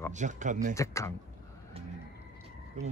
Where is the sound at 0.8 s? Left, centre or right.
Centre.